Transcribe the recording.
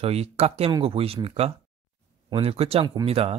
저 이 깍 깨문 거 보이십니까? 오늘 끝장 봅니다.